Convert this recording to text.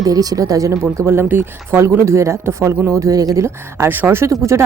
দেরি ছিল, তাই জন্য বোনকে বললাম তুই ফলগুলো ধুয়ে রাখ, তো ফলগুলো ও ধুয়ে রেখে দিল। আর সরস্বতী পুজোটা।